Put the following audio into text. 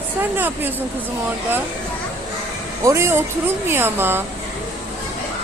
Sen ne yapıyorsun kızım orada? Oraya oturulmuyor ama.